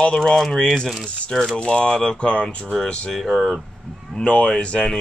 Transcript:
All the wrong reasons stirred a lot of controversy, or noise anyway.